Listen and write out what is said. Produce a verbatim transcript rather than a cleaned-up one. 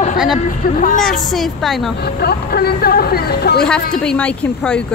And a massive banner. We have to be making progress.